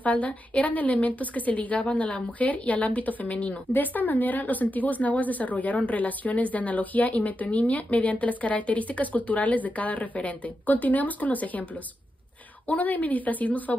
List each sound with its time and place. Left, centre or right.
0.0 s speech: left
12.6 s a woman's voice: left